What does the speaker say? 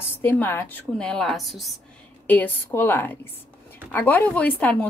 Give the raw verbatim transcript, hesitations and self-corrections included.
Temático, né? Laços escolares. Agora, eu vou estar mostrando.